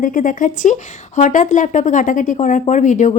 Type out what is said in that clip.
দেখাচ্ছি। হঠাৎ ল্যাপটপে ঘাটাঘাটি করার পর ভিডিওগুলো।